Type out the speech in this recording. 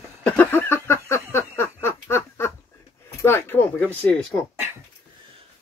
Right, come on, we're going to be serious, come on.